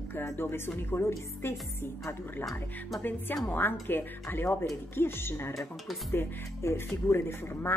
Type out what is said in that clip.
Dove sono i colori stessi ad urlare, ma pensiamo anche alle opere di Kirchner con queste figure deformate.